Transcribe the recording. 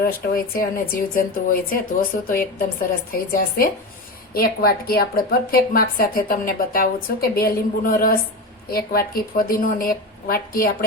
Dust હોય છે અને જીવજંતુ હોય છે. ધોશું તો એકદમ સરસ થઈ જશે. એક વાટકી આપણે પરફેક્ટ માપ સાથે તમને બતાવું છું કે 2 લીંબુનો રસ, એક વાટકી ફોદીનો અને એક વાટકી આપણે.